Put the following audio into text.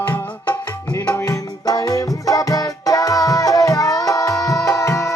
నిన్ను ఇంత హింస పెట్టారయా.